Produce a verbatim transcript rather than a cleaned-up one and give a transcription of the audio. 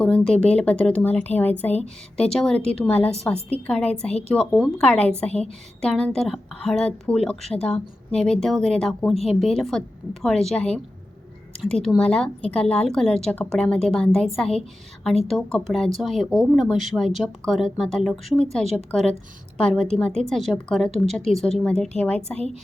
करून ते बेलपत्र तुम्हाला ठेवायचं आहे. त्याच्यावरती तुम्हाला स्वास्तिक काढायचं आहे किंवा ओम काढायचं आहे. त्यानंतर हळद, फूल, अक्षदा, नैवेद्य वगैरे दाखवून हे बेल फ फळ जे आहे ते तुम्हाला एका लाल कलरच्या कपड्यामध्ये बांधायचं आहे आणि तो कपडा जो आहे ओम नमः शिवाय जप करत, माता लक्ष्मीचा जप करत, पार्वती मातेचा जप करत तुमच्या तिजोरीमध्ये ठेवायचा आहे.